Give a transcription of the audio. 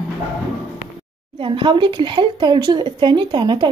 إذا هاوليك الحل تاع الجزء الثاني تاعنا تاع.